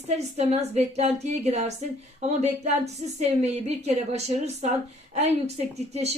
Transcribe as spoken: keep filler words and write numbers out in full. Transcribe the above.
İster istemez beklentiye girersin ama beklentisiz sevmeyi bir kere başarırsan en yüksek titreşim.